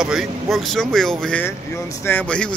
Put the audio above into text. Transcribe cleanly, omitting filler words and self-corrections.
He worked somewhere over here, you understand? But he was.